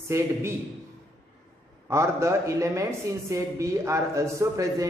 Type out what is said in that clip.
Set B or the elements in set B are also present.